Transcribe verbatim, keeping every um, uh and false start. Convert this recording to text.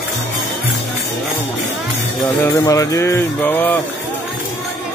Radhe Radhe महाराज जी, बाबा।